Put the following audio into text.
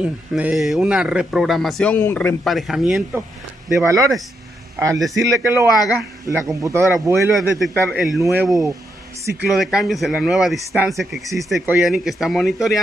Una reprogramación, un reemparejamiento de valores. Al decirle que lo haga, la computadora vuelve a detectar el nuevo ciclo de cambios en la nueva distancia que existe el collarín que está monitoreando.